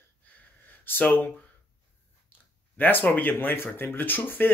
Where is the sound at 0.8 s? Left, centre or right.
Left.